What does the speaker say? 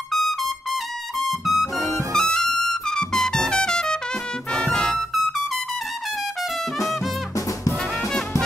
(no speech)